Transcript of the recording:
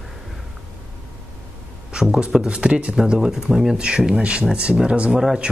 Чтобы Господа встретить, надо в этот момент еще и начинать себя разворачивать.